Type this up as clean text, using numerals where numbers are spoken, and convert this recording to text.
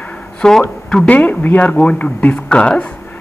So today we are going to discuss